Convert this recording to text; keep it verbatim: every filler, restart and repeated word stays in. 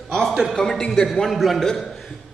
After committing that one blunder.